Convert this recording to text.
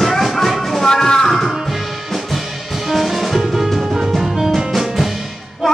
这歹看啦！